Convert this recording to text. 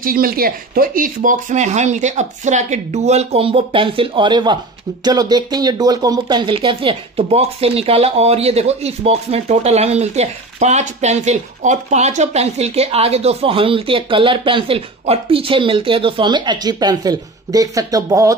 चीज मिलती है। तो इस बॉक्स में हमें मिलते हैं अप्सरा के dual combo pencil. और वाह, चलो देखते हैं ये dual combo pencil कैसी है। तो बॉक्स से निकाला और ये देखो इस बॉक्स में टोटल हमें मिलती है 5 पेंसिल और पांचों पेंसिल के आगे दोस्तों हमें मिलती है कलर पेंसिल और पीछे मिलती है दोस्तों हमें एचई पेंसिल। देख सकते हो बहुत।